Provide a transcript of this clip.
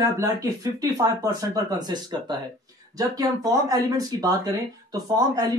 Blood के 55% पर consist करता है। जबकि हम फॉर्म एलिमेंट्स की बात करें तो फॉर्म।